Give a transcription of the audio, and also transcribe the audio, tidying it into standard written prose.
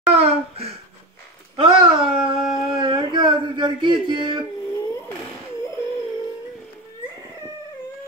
Ah, I gotta get you.